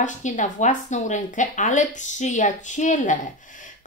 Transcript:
Właśnie na własną rękę, ale przyjaciele,